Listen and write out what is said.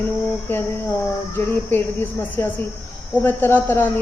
مینوں کہندے جیہڑی پیٹ دی سمسیا سی، اوہ میں طرح طرح دی۔